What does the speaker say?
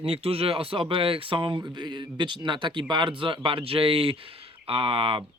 Niektórzy osoby chcą być na taki bardzo bardziej.